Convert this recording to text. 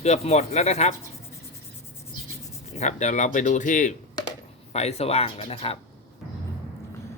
เกือบหมดแล้วนะครับ ครับ เดี๋ยวเราไปดูที่ ไฟสว่างกันนะครับ